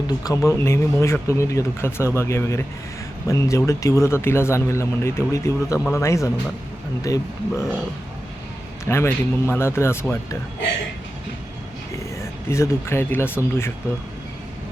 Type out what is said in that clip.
दुःख नेहमी म्हणू शकतो मी तुझ्या दुःखात सहभागी आहे वगैरे, पण जेवढी तीव्रता तिला जाणवेल ना मंडळी, तेवढी तीव्रता मला नाही जाणवणार. आणि ते काय माहिती, मग मला तरी असं वाटतं तिचं दुःख आहे, तिला समजू शकतो.